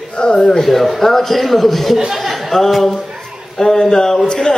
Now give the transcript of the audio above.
Oh, there we go. Alakane Moby. And what's going to